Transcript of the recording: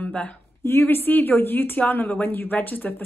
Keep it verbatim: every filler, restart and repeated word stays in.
Number. You receive your U T R number when you register for